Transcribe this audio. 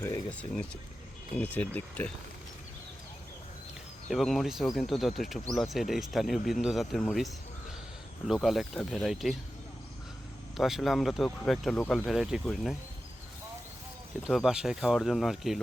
হয়ে গেছে নিচের দিকটা। এবং মরিচেও কিন্তু যথেষ্ট ফুল আছে। এটা স্থানীয় বিন্দু জাতের মরিচ, লোকাল একটা ভ্যারাইটি। তো আসলে আমরা তো খুব একটা লোকাল ভ্যারাইটি করি নাই, কিন্তু বাসায় খাওয়ার জন্য আর কি।